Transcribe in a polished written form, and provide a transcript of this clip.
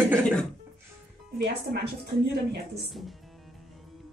Wer aus der Mannschaft trainiert am härtesten?